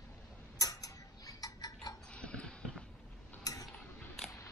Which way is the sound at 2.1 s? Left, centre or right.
Left.